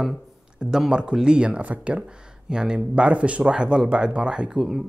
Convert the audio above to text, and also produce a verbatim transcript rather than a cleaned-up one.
تدمر كليا. أفكر يعني بعرفش شو راح يظل بعد ما راح يكون.